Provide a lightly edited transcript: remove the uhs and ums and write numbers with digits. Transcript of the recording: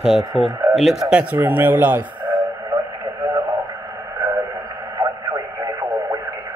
Purple. It looks better in real life. Nice to get you in the log. Mike 3, Uniform Whiskey.